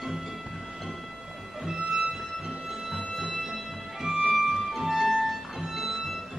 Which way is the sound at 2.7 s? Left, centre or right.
Centre.